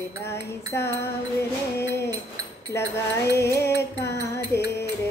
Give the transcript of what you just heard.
नाही सांवरे लगाए कहाँ देर।